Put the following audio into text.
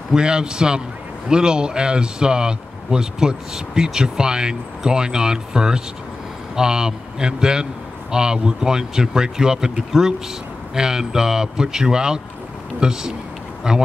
We have some little, as was put, speechifying going on first, and then we're going to break you up into groups and put you out. I